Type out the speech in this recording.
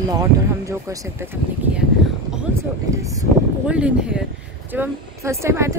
Lot और हम जो कर सकते थे हमने किया है। Also it is so cold in here. जब हम फर्स्ट टाइम आए थे।